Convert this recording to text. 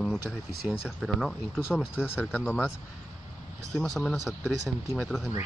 Muchas deficiencias, pero no, incluso me estoy acercando más. Estoy más o menos a 3 centímetros de mi